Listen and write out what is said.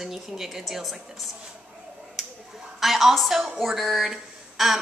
You can get good deals like this. I also ordered,